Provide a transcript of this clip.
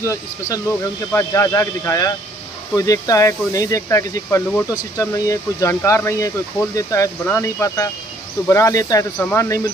जो स्पेशल लोग हैं उनके पास जा जा के दिखाया, कोई देखता है कोई नहीं देखता है, किसी के पास लोगोटो सिस्टम नहीं है, कोई जानकार नहीं है, कोई खोल देता है तो बना नहीं पाता, तो बना लेता है तो सामान नहीं मिल।